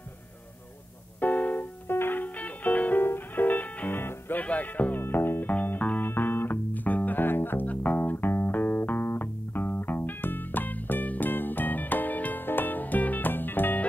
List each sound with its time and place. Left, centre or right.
1.2 s keyboard: left
1.9 s music: left
2.2 s music: left
3.0 s music: left
3.9 s music: left
4.4 s music: left
5.0 s music: left
5.5 s music: left
7.6 s music: left